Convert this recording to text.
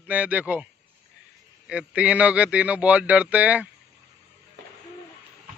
ने देखो, ये तीनों के तीनों बहुत डरते हैं।